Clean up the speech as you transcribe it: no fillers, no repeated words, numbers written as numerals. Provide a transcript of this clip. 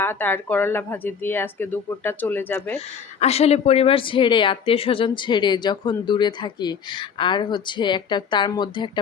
আর করলা ভাজি দিয়ে আজকে দুপুরটা চলে যাবে। আসলে পরিবার ছেড়ে, আত্মীয় স্বজন ছেড়ে যখন দূরে থাকি আর হচ্ছে একটা তার মধ্যে একটা।